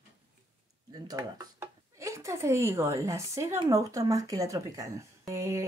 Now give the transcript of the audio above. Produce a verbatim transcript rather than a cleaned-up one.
En todas. Esta te digo, la cero me gusta más que la tropical. Eh,